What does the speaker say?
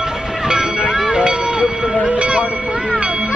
The Jupiter has departed from you.